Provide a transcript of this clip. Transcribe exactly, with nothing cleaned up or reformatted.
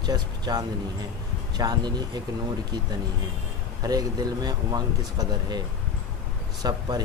दिलचस्प चांदनी है, चांदनी एक नूर की तनी है। हर एक दिल में उमंग किस कदर है, सब पर।